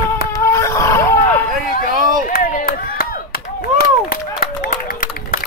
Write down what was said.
There you go. There it is. Woo!